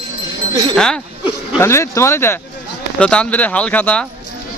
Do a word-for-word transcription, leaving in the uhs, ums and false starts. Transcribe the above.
হ্যাঁ তানভীর, তোমার এটা তো তানভীরের হাল খাতা।